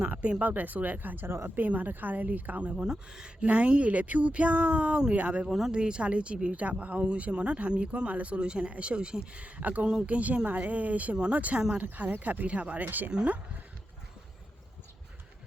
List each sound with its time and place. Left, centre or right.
0.0 s speech: right
2.7 s speech: centre
3.4 s speech: right
5.5 s speech: centre
5.7 s speech: centre; by 13.1 s right
13.1 s speech: right